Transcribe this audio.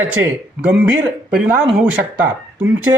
याचे गंभीर परिणाम होऊ शकतात. तुमचे.